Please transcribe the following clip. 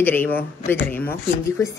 Vedremo, vedremo. Quindi questi.